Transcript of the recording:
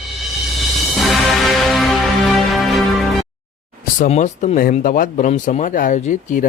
સમસ્ત મહેમદાવાદ બ્રહ્મ સમાજ આયોજિત.